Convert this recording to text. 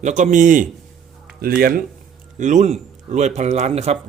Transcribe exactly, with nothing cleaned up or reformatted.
แล้วก็มี เหรียญ รุ่นรวยพันล้านนะครับ